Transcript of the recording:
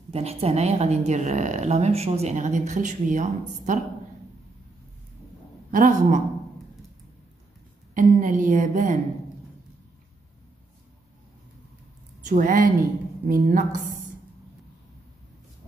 إذا حتى هنايا غادي ندير la même chose، يعني غادي ندخل شوية السطر. رغم أن اليابان تعاني من نقص.